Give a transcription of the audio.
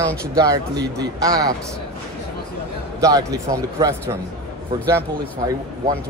Launch directly the apps directly from the Crestron. For example, if I want to